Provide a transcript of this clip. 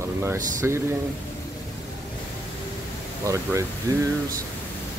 A lot of nice seating, a lot of great views.